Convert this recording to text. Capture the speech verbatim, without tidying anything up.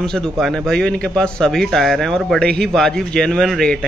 से दुकान है भाइयों, इनके पास सभी टायर हैं और बड़े ही वाजिब जेन्युइन रेट हैं।